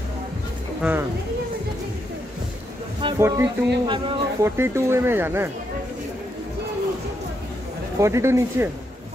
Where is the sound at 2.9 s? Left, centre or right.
Centre.